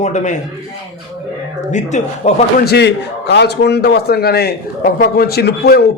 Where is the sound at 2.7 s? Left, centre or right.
Left.